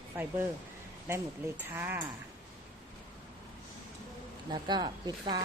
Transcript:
ไฟเบอร์ได้หมดเลยค่ะ แล้วก็ปิดฝา